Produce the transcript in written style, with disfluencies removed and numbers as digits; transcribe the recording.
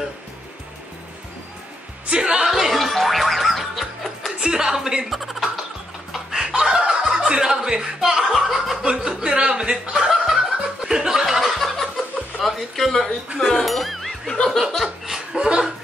Si Ramen! Si Ramen! Si Ramen! Buntot ni Ramen! Ah, eat ka na, eat na.